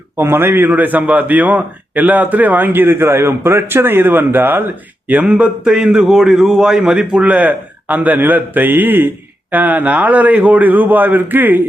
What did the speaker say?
உன் மனைவியினுடைய சம்பாத்தியம் எல்லாத்திலையும் வாங்கி இருக்கிறாய். இவன் பிரச்சனை எதுவென்றால் 85 கோடி ரூபாய் மதிப்புள்ள அந்த நிலத்தை 4.5 கோடி ரூபாவிற்கு.